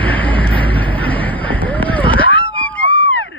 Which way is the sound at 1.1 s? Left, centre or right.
Centre.